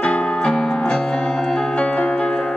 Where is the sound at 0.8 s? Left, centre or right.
Centre.